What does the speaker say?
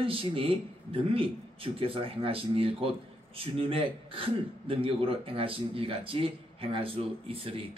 신이 능히 주께서 행하신 일 곧 주님의 큰 능력으로 행하신 일같이 행할 수 있으리까.